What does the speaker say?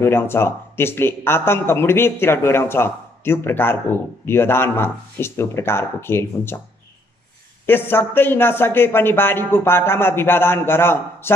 डोर्याउँछ, त्यसले आतंक मुठभेडतिर डोर्याउँछ। त्यो प्रकारको विवादानमा यस्तो प्रकारको खेल हुन्छ। यस सक्दै नसके पनि बारीको पाटामा विवादान गर।